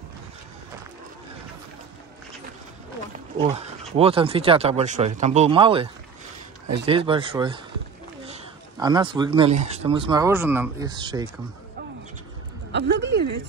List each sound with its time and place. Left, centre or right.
3.3 s speech: centre
6.9 s speech: centre
12.7 s speech: right